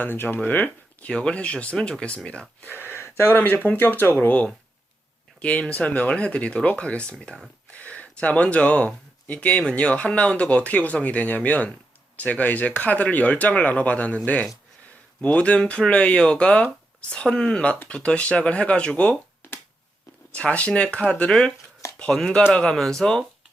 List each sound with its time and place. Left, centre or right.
0.0 s speech: left
1.0 s speech: centre
2.6 s speech: left
3.3 s speech: left
5.4 s speech: centre
15.2 s speech: centre
19.4 s finger snapping: left
20.3 s speech: left
21.9 s chopping: centre
22.5 s speech: centre